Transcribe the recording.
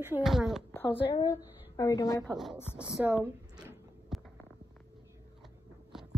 My puzzle area where I do my puzzles. So.